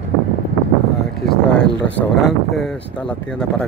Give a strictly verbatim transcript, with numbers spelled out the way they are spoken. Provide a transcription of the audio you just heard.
Aquí está el restaurante, está la tienda para